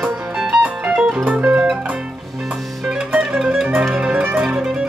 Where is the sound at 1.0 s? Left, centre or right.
Centre.